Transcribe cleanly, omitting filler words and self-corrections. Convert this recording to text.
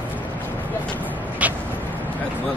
That's well.